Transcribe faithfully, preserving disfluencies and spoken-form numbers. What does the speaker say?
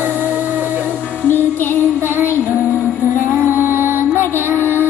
無限大のドラマが。